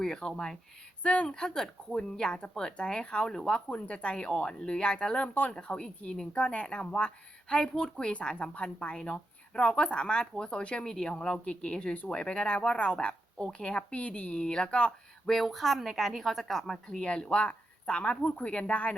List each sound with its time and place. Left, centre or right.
0.0 s speech: centre
1.0 s speech: left
1.3 s speech: centre
7.6 s speech: centre
10.8 s speech: centre
13.9 s speech: left
15.4 s a woman's voice: centre
16.9 s speech: left